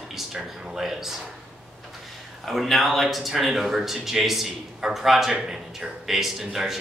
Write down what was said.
The Eastern Himalayas. I would now like to turn it over to JC, our project manager based in Darjeeling.